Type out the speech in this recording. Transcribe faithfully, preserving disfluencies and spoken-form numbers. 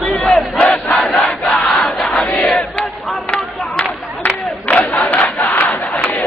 مش هنرجع عهد حبيب، مش هنرجع عهد حبيب، مش هنرجع عهد حبيب.